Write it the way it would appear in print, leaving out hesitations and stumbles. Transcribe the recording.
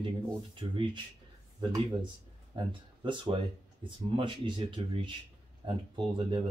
In order to reach the levers, and this way it's much easier to reach and pull the levers.